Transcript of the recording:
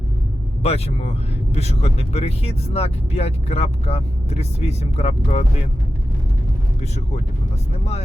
Бачимо пішохідний перехід, знак 5.38.1. Пішоходів у нас немає.